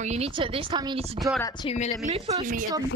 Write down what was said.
You need to, this time you need to draw that 2 millimeter. Me first.